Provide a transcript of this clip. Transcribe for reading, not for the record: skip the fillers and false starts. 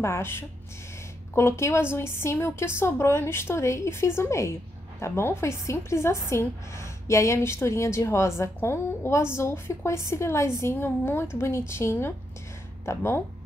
Embaixo. Coloquei o azul em cima e o que sobrou eu misturei e fiz o meio, tá bom? Foi simples assim. E aí a misturinha de rosa com o azul ficou esse lilazinho muito bonitinho, tá bom?